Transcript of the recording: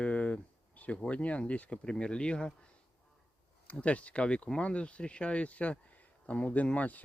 Сьогодні англійська прем'єр-ліга. Теж цікаві команди зустрічаються. Там один матч.